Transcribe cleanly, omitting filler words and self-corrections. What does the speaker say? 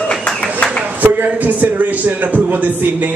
For your consideration and approval this evening.